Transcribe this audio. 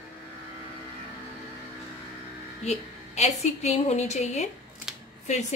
ये ऐसी क्रीम होनी चाहिए। फिर से।